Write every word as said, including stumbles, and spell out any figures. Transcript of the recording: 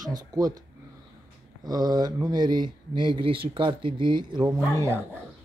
Și scot uh, numere negre și carte de România.